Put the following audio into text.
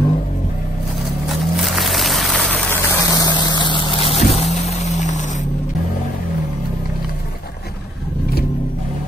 (no speech)